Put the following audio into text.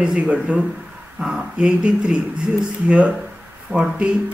Is equal to 83. This is here 40.